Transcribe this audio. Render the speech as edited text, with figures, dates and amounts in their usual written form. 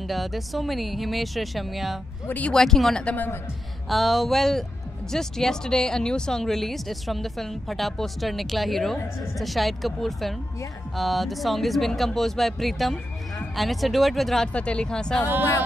There's so many, Himesh Reshammiya. What are you working on at the moment? Well, just yesterday a new song released. It's from the film Phata Poster Nikla Hero. It's a Shahid Kapoor film. Yeah. The song has been composed by Pritam and it's a duet with Rahat Fateh Ali Khan Sahab. Oh, wow.